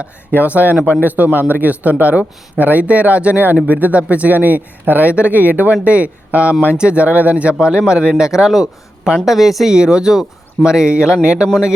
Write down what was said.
వ్యవసాయాన్ని పండిస్తూ మా అందరికీ ఇస్తుంటారు. రైతే రాజని అని బిరుదు తప్పించి కానీ రైతులకి ఎటువంటి మంచి జరగలేదని చెప్పాలి. మరి 2 ఎకరాలు పంట వేసి ఈరోజు మరి ఇలా నీట మునిగి.